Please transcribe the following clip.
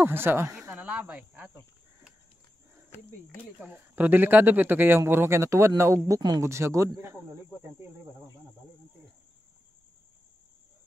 Sa Kita nalabay ato. Dili ka mo. Pero delikado pa ito kay ang burong kay natuwad na ugbok man gud siya gud.